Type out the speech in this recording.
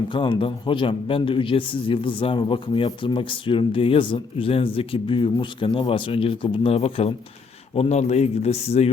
Kanalından hocam ben de ücretsiz yıldızname bakımı yaptırmak istiyorum diye yazın. Üzerinizdeki büyü, muska ne varsa öncelikle bunlara bakalım. Onlarla ilgili de size